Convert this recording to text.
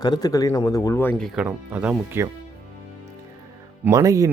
கருத்துக்களையும் நம்ம வந்து உள்வாங்கிக்கணும். அதான் முக்கியம். மனையின்.